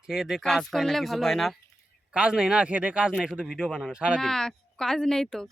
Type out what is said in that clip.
খেয়ে দিয়ে কাজ পায় না, কিছু পায় না, কাজ নেই না, খেয়ে দিয়ে কাজ নেই, শুধু ভিডিও বানানো সারাদিন। না, কাজ নেই তো।